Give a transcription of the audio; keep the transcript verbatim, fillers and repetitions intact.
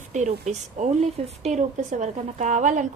Fifty rupees, only fifty rupees. ఎవరికైనా కావాలనుకుంటే.